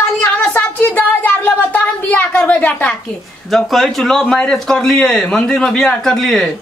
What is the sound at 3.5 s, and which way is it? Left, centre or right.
Speech, centre.